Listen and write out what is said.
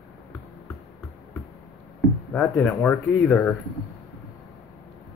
That didn't work either.